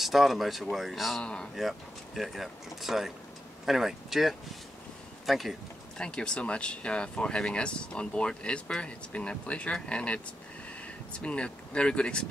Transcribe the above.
Starter motor woes. Ah. Yeah. So, anyway, Gia, thank you. Thank you so much for having us on board Esber. It's been a pleasure, and it's been a very good experience.